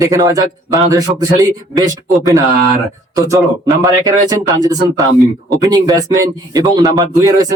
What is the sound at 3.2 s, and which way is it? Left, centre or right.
Speech, centre.